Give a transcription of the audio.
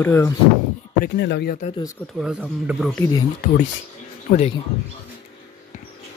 और फड़कने लग जाता है तो इसको थोड़ा सा हम डबरोटी देंगे थोड़ी सी, वो देखें।